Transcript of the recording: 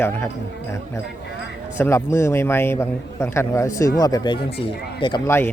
นะครับ สำหรับมือใหม่ๆบางท่านว่าซื้องัวแบบใดจังสิได้กำไร